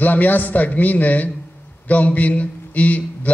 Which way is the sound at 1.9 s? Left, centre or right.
Left.